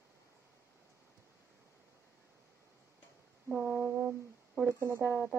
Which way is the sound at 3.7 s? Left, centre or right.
Right.